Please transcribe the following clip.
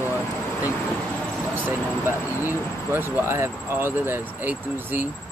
Thank you. Don't say nothing about the U. First of all, I have all the letters A through Z.